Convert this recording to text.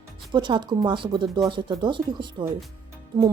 Спочатку маса буде досить та досить густою, тому